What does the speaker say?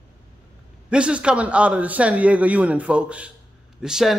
This is coming out of the San Diego Union, folks. The San